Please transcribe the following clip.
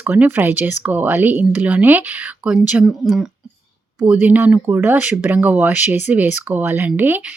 Fry చేసుకోవాలి. ఇందులోనే కొంచెం పుదీనాను కూడా శుభ్రంగా వాష్ చేసి వేసుకోవాలండి.